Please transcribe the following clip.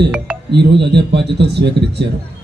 ఈరోజు అదే బాధ్యతలు స్వీకరించారు.